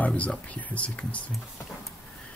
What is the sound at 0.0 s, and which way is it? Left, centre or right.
Speech, centre.